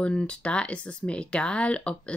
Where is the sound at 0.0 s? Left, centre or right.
Left.